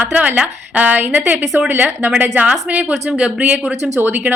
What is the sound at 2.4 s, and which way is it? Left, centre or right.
A woman's voice, right.